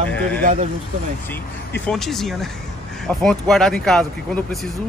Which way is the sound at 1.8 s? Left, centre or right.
Centre.